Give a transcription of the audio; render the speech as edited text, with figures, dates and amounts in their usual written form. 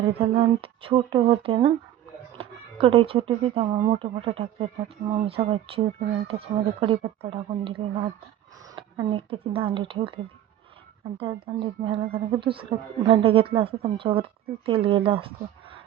झालं आणि ते छोटे होते ना, कढई छोटी होती, त्यामुळे मोठे मोठे टाकता येत नव्हते. मग मी सगळं चिरून आणि त्याच्यामध्ये कढीपत्ता टाकून दिलेला होता आणि एक त्याची दांडी ठेवलेली आणि त्या दांडीत मी कारण की दुसरं भांडं घेतलं असतं चमचा वगैरे तेल गेलं असतं.